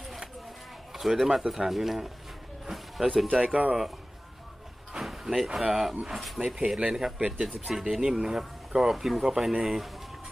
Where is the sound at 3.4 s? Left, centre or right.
Right.